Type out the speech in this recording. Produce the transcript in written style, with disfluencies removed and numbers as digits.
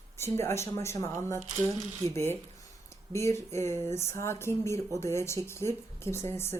Şimdi aşama aşama anlattığım gibi bir sakin bir odaya çekilip kimsenin sizi